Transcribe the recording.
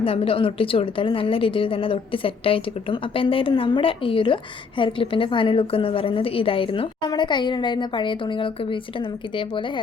തമ്മിൽ ഒന്ന് ഒട്ടിച്ചു കൊടുത്താൽ നല്ല രീതിയിൽ തന്നെ അത് ഒട്ടി സെറ്റായിട്ട് കിട്ടും. അപ്പോൾ എന്തായാലും നമ്മുടെ ഈ ഒരു ഹെയർ ക്ലിപ്പിന്റെ ഫൈനൽ ലുക്ക് എന്ന് പറയുന്നത് ഇതായിരുന്നു. നമ്മുടെ കയ്യിലുണ്ടായിരുന്ന പഴയ തുണികളൊക്കെ ഉപയോഗിച്ചിട്ട് നമുക്ക് ഇതേപോലെ ഹെയർ